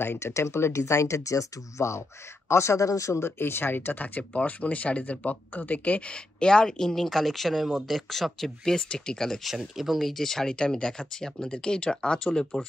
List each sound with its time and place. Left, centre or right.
0.0 s speech: left
0.3 s speech: left
4.2 s speech: left; by 9.5 s centre
9.5 s speech: centre